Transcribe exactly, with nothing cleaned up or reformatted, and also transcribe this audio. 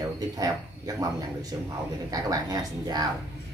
Tiếp theo. Rất mong nhận được sự ủng hộ từ tất cả các bạn ha. Xin chào.